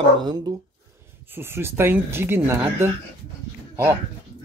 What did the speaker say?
Reclamando. Sussu está indignada. Ó.